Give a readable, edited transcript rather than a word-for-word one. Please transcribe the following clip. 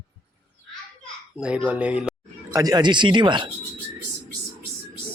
નહીં લોન લેવી. હજી હજી સીટી માર.